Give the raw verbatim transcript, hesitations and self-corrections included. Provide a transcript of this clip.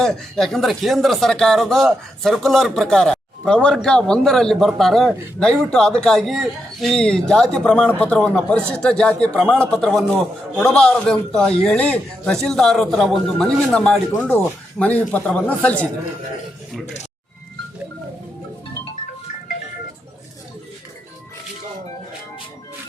ಯಾಕಂದರೆ ಕೇಂದ್ರ ಸರ್ಕಾರದ ಸರ್ಕ್ಯುಲರ್ ಪ್ರಕಾರ ಪ್ರವರ್ಗ ಒಂದರಲ್ಲಿ ಬರ್ತಾರೆ. ದಯವಿಟ್ಟು ಅದಕ್ಕಾಗಿ ಈ ಜಾತಿ ಪ್ರಮಾಣ ಪತ್ರವನ್ನು, ಪರಿಶಿಷ್ಟ ಜಾತಿ ಪ್ರಮಾಣ ಪತ್ರವನ್ನು ಕೊಡಬಾರದಂತ ಹೇಳಿ ತಹಸೀಲ್ದಾರ್ ಹತ್ರ ಒಂದು ಮನವಿಯನ್ನು ಮಾಡಿಕೊಂಡು ಮನವಿ ಪತ್ರವನ್ನು ಸಲ್ಲಿಸಿದರು.